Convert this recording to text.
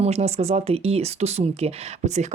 Можна сказати, і стосунки по цих.